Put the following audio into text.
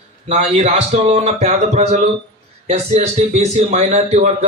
ఈ రాష్ట్రంలో ఉన్న పేద ప్రజలు, SC, ST, BC, minority వర్గాల.